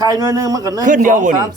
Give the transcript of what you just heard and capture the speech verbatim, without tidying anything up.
ไข่หน่วยหนึงมันก็หนึ่ง ขึ้นเดียวบ่นี่ สองสาม